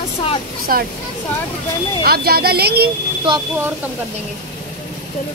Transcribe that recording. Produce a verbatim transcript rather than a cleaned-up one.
साठ साठ साठ रुपए में। आप ज़्यादा लेंगी तो आपको और कम कर देंगे। चलो।